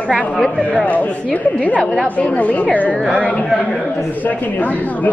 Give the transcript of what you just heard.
Craft with the girls. You can do that without being a leader or anything. You can just The second is.